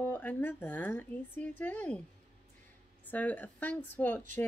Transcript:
Another easier day. So thanks for watching.